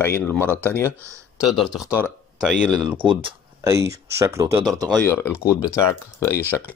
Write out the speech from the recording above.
تعيين للمرة الثانية. تقدر تختار تعيين للكود اي شكل، وتقدر تغير الكود بتاعك بأي شكل.